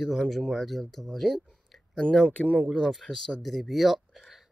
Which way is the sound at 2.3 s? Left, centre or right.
Left.